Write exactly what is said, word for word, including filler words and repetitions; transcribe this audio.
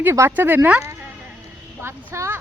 কি বাচ্চাদের না? বাচ্চা।